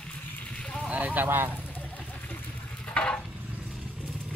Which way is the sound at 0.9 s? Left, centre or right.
Right.